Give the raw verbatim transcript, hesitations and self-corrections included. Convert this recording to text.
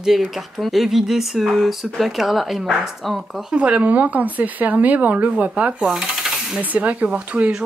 Vider le carton et vider ce, ce placard là. Ah, il m'en reste un encore. Voilà, au moins quand c'est fermé, ben, on le voit pas quoi. Mais c'est vrai que voir tous les jours